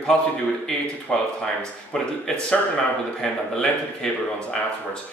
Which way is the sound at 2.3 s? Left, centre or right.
Centre.